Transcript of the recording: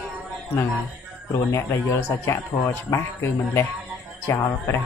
ហ្នឹងហើយ ព្រោះអ្នកដែលយល់សច្ចធម៌ច្បាស់ គឺមិនលះចោលព្រះ។